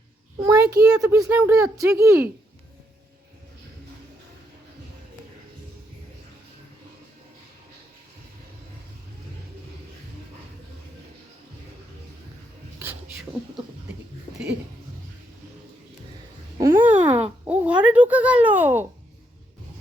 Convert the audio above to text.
উমায় কি এত বিছনায় উঠে যাচ্ছে কি? কি সুন্দর দেখতে। উমা, ও ঘরে ঢুকে গেল।